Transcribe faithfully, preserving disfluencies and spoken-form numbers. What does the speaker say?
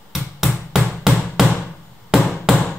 (no speech)